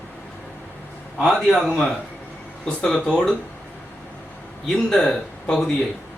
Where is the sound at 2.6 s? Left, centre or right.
Centre.